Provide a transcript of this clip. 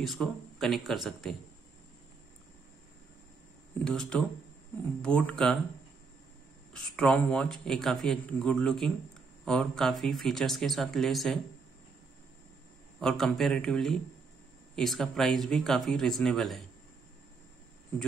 इसको कनेक्ट कर सकते हैं। दोस्तों, बोट का स्टॉर्म वॉच एक काफ़ी गुड लुकिंग और काफ़ी फीचर्स के साथ लेस है और कंपैरेटिवली इसका प्राइस भी काफ़ी रिजनेबल है। जो।